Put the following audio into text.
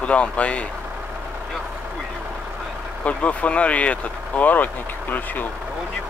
Куда он поедет? Я хуй его знает. Хоть бы фонари этот, поворотники включил. Он не